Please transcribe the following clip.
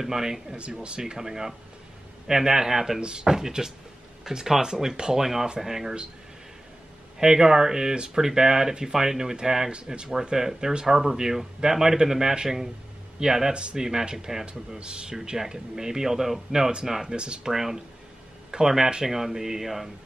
Money, as you will see coming up. And that happens. It just is constantly pulling off the hangers. Hagar is pretty bad. If you find it new with tags, it's worth it. There's Harborview. That might have been the matching. Yeah, that's the matching pants with the suit jacket, maybe. Although, no, it's not. This is brown. Color matching on the